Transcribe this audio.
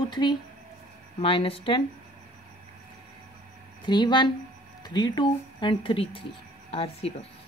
3 minus 10, 3 1, 3 2 and 3 3 are zeros.